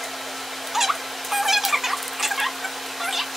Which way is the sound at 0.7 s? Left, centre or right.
Centre.